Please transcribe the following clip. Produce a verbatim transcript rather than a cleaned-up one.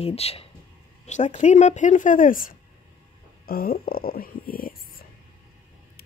Should I clean my pin feathers? Oh, yes.